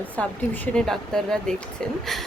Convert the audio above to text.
Sub ডিভিশনে ডাক্তাররা দেখছেন।